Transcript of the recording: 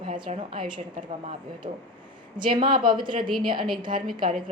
શોભાયાત્રાનું આયોજન કરવામાં આવ્યું હતું, જેમાં આ પવિત્ર દિને અનેક ધાર્મિક કાર્યક્રમો.